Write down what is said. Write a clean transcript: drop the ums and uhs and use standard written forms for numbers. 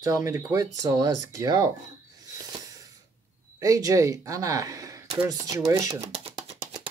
Tell me to quit, so let's go. AJ, Anna, current situation.